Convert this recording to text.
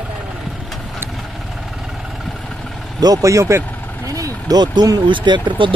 दो पहियों पे, दो, तुम उस ट्रैक्टर को।